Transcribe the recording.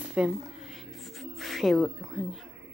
Fem.